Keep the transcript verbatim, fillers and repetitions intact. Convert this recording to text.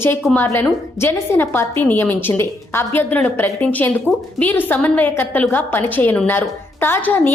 Vijay కుమార్లను Janasena party నియమించింది. అభ్యర్థులను ప్రకటించేందుకు వీరు సమన్వయకర్తలుగా పనిచేయనున్నారు. తాజా.